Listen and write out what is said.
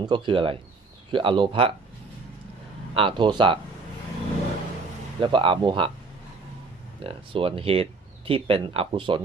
ก็คืออะไร คืออโลภะ อโทสะ แล้วก็อโมหะ นะส่วนเหตุที่เป็นอกุศล